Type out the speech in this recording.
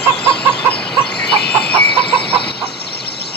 (no speech)